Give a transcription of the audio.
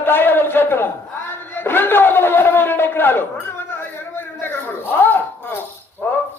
దాయాదుల క్షేత్రము 282 ఎకరాలు. 282 ఎకరములు. ఆ.